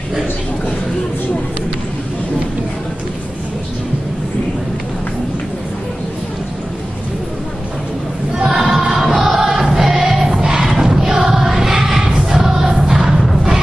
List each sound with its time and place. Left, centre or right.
8.5 s choir: centre
13.3 s music: centre